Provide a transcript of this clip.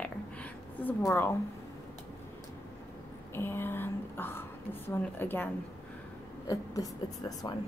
This is Whirl. And oh, this one again, it's this one.